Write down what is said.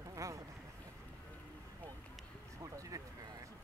もう切れてるよね。